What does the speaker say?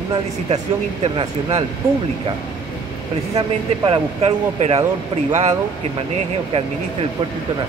Una licitación internacional pública, precisamente para buscar un operador privado que maneje o que administre el puerto internacional.